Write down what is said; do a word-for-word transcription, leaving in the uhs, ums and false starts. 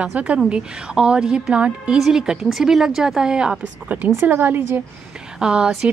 Transfer करूँगी। और ये plant easily cutting से भी लग जाता है, आप इसको कटिंग से लगा लीजिए। सीड।